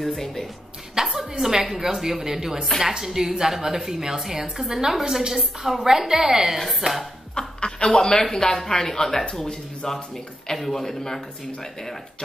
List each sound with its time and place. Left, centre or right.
0.0 s a woman's voice: centre
0.9 s a sound: centre
1.4 s a woman's voice: centre
6.8 s speech: right
7.3 s chuckle: left
8.1 s speech: centre